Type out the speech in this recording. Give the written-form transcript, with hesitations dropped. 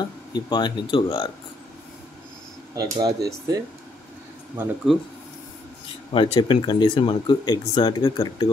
ఈ పాయింట్ నుంచి ఒక ఆర్క్ అలా డ్రా చేస్తే మనకు వాడు చెప్పిన కండిషన్ మనకు ఎగ్జాక్ట్గా కరెక్ట్గా.